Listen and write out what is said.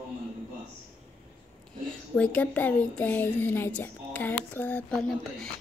Wake up every day and I just gotta pull up on the.